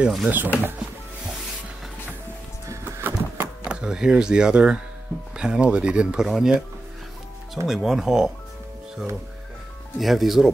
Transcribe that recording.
On this one. So here's the other panel that he didn't put on yet. It's only one hole. So you have these little